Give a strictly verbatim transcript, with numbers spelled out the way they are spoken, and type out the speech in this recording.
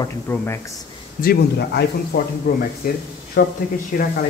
Fourteen pro max. জি বন্ধুরা, iPhone fourteen pro ম্যাক্সের সব থেকে সেরা।